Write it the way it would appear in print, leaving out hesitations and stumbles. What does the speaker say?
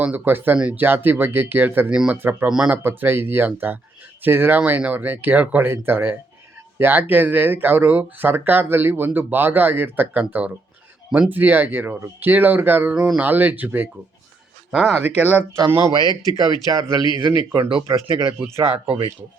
ಒಂದು ಕ್ವಶನ್ ಜಾತಿ ಬಗ್ಗೆ ಕೇಳ್ತಾರೆ, ನಿಮ್ಮ ಹತ್ರ ಪ್ರಮಾಣ ಪತ್ರ ಇದೆಯಾ ಅಂತ. ಸಿದ್ದರಾಮಯ್ಯನವ್ರನ್ನೇ ಕೇಳ್ಕೊಳ್ಳಿ ಅಂತವ್ರೆ. ಯಾಕೆ ಅಂದರೆ ಅವರು ಸರ್ಕಾರದಲ್ಲಿ ಒಂದು ಭಾಗ ಆಗಿರ್ತಕ್ಕಂಥವ್ರು, ಮಂತ್ರಿ ಆಗಿರೋರು, ಕೇಳೋರ್ಗಾದ್ರೂ ನಾಲೆಡ್ಜ್ ಬೇಕು. ಅದಕ್ಕೆಲ್ಲ ತಮ್ಮ ವೈಯಕ್ತಿಕ ವಿಚಾರದಲ್ಲಿ ಇದನ್ನಿಟ್ಕೊಂಡು ಪ್ರಶ್ನೆಗಳಿಗೆ ಉತ್ತರ ಹಾಕ್ಕೋಬೇಕು.